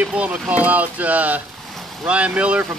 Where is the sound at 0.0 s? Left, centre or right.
Right.